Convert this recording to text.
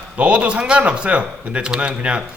넣어도 상관은 없어요. 근데 저는 그냥.